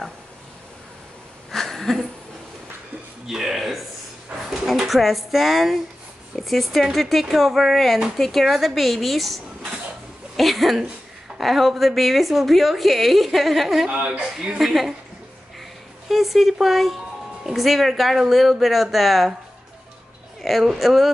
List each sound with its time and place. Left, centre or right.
1.5 s a sound: centre
3.3 s a sound: centre
4.6 s speech: centre
13.8 s speech: right
14.6 s speech: centre
16.1 s speech: centre
20.4 s speech: centre